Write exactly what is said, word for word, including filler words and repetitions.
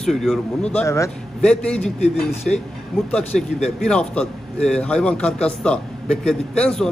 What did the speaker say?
Söylüyorum bunu da. Evet. Wet aging dediğimiz şey mutlak şekilde bir hafta e, hayvan karkasta bekledikten sonra.